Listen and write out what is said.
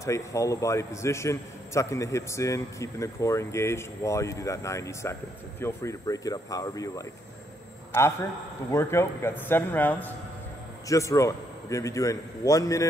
Tight hollow body position, tucking the hips in, keeping the core engaged while you do that 90 seconds. And feel free to break it up however you like. After the workout, we got 7 rounds, just rowing. We're gonna be doing 1 minute.